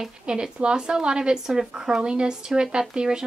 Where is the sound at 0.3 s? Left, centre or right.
Right.